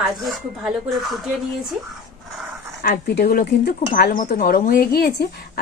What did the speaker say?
5 minute খুব ভালো করে ফুটিয়ে নিয়েছি, আর পিঠেগুলো কিন্তু খুব ভালো মতো নরম হয়ে গিয়েছে।